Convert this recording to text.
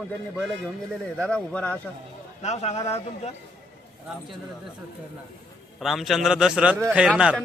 त्यांनी बैल घेऊन गेलेले. दादा, उभं राहा असं. नाव सांगा दादा तुमचं. रामचंद्र दशरथ खैरनार. रामचंद्र दशरथ खैरनार.